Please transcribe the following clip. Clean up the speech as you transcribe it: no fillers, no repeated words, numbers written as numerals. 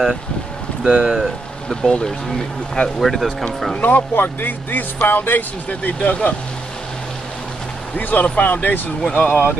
The boulders, where did those come from? North Park, these foundations that they dug up. These are the foundations when.